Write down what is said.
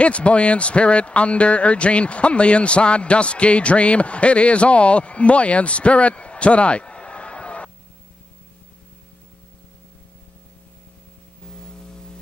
It's Buoyant Spirit under urging on the inside, Dusky Dream. It is all Buoyant Spirit tonight.